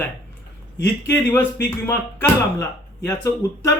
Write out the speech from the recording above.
इतके दिवस पीक विमा का लांबला याचं उत्तर.